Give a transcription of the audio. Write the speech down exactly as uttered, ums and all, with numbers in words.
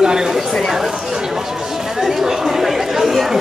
それ美味しいの。